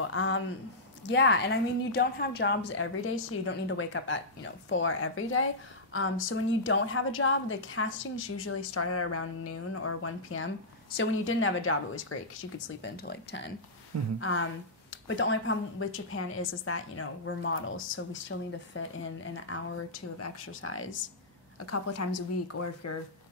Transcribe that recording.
Yeah, and I mean, you don't have jobs every day, so you don't need to wake up at 4 every day. So when you don't have a job, the castings usually start at around noon or 1 p.m. So when you didn't have a job, it was great because you could sleep until like 10. But the only problem with Japan is that we're models, so we still need to fit in an hour or two of exercise a couple of times a week, or if you're